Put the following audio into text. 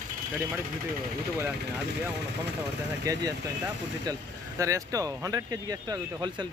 Ready ಮಾಡಿ ಯೂಟ್ಯೂಬಲ್ಲಿ ಹಾಕ್ತೀನಿ. ಅದಕ್ಕೆ ಅವನು ಕಾಮೆಂಟ್ ಬರ್ತಾನೆ ಕೆಜಿ ಎಷ್ಟು ಅಂತ full details. Sir, ಎಷ್ಟು 100 ಕೆಜಿಗೆ ಎಷ್ಟು ಆಗುತ್ತೆ ಹೋಲ್ಸೇಲ್?